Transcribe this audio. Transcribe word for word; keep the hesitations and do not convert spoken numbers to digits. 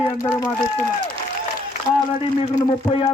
అందరూ మాటిస్తున్నా. ఆల్రెడీ మీకు ముప్పై ఆరు.